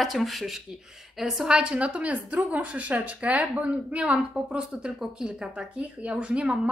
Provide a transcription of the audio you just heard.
Postacią szyszki. Słuchajcie, natomiast drugą szyszeczkę, bo miałam po prostu tylko kilka takich, ja już nie mam.